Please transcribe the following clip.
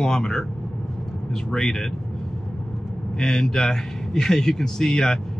Kilometer is rated. And yeah, you can see